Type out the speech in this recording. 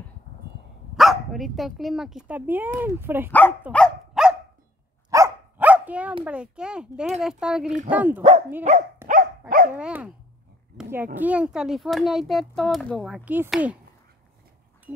Ahorita el clima aquí está bien fresquito. ¿Qué, hombre? ¿Qué? Deje de estar gritando. Miren, para que vean que aquí en California hay de todo. Aquí sí.